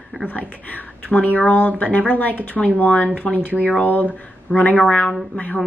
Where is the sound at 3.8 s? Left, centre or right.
Left.